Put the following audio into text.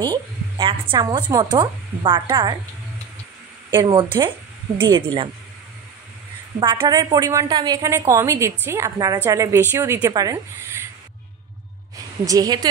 1 চামচ মতো বাটার এর মধ্যে দিয়ে দিলাম। বাটারের পরিমাণটা আমি এখানে কমই দিচ্ছি, আপনারা চাইলে বেশিও দিতে পারেন। যেহেতু